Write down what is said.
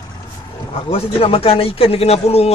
Aku rasa dia nak makan anak ikan, dia kena pulung.